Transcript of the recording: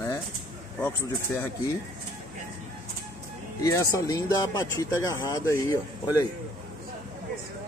Né? Óxido de ferro aqui. E essa linda apatita agarrada aí, ó. Olha aí.